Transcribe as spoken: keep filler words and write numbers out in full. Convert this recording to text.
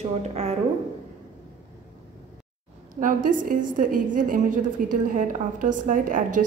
Short arrow. Now this is the axial image of the fetal head after slight adjustment.